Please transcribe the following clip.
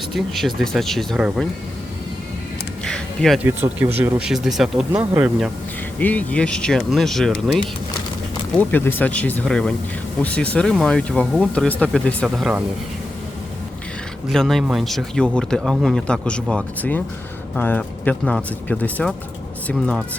66 гривень. 5% жиру 61 гривня. І є ще нежирний по 56 гривень. Усі сири мають вагу 350 грамів. Для найменших йогурти Агуша також в акції 15,50, 17.